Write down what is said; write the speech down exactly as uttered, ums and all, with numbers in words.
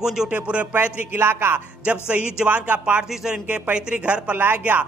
गूंज उठे पूरे पैतृक इलाका जब शहीद जवान का पार्थिव शरीर इनके पैतृक घर पर लाया गया।